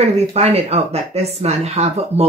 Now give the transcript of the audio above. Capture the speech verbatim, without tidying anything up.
We finding out that this man have